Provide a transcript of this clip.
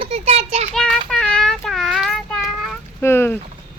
ഉം.